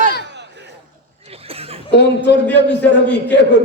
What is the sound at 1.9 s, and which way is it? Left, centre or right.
Speech, left.